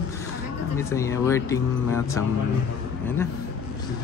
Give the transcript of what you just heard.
हामी चाहिँ यहाँ वेटिङमा छौँ, होइन।